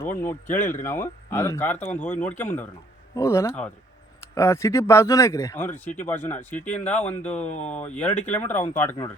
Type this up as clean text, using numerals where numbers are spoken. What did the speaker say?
Road ನೋಡಿ ಕೇಳಿಲ್ರಿ ನಾವು, ಆದ್ರೆ ಕಾರ್ ತಗೊಂಡ್ ಹೋಗಿ ನೋಡ್ಕೊಂಬಂದವ್ರಿ ನಾವು. ಹೌದಲ್ಲ? ಹೌದ್ರಿ. ಸಿಟಿ ಬಾಜುನ ಐತ್ರಿ? ಹ್ಞೂ ರೀ, ಸಿಟಿ ಬಾಜುನ. ಸಿಟಿಯಿಂದ ಒಂದು 2 ಕಿಲೋಮೀಟರ್ ಅವ್ನ ತೋಟಕ್ಕೆ ನೋಡ್ರಿ.